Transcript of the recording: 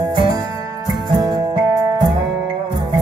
(no speech)